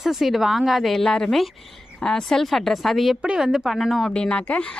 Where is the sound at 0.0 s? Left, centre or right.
Centre.